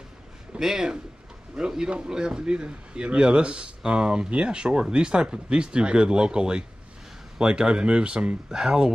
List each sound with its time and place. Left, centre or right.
0.6 s speech: centre